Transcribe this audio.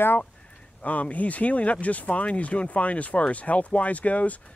Out. He's healing up just fine. He's doing fine as far as health-wise goes.